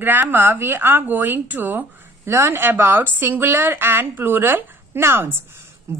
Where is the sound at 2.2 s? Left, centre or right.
Right.